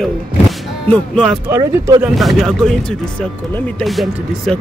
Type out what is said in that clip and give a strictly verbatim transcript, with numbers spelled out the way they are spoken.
No, no, I've already told them that we are going to the circle. Let me take them to the circle.